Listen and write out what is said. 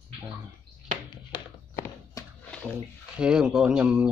បាទ OK បងប្អូនខ្ញុំ។